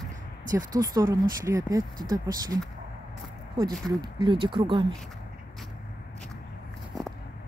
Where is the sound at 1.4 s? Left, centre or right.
Centre.